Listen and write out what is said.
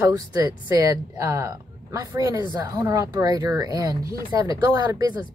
Post that said, my friend is an owner-operator and he's having to go out of business.